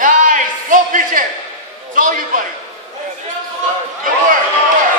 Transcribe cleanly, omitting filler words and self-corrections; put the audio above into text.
Nice. Go, PJ. It's all you, buddy. Good work. Good work.